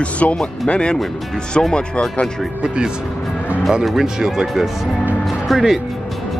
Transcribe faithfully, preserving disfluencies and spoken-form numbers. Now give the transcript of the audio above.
So much, men and women do so much for our country. Put these on their windshields like this. It's pretty neat.